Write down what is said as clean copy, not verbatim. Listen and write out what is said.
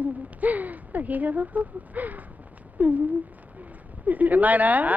అయ్యో. చిన్నాయన.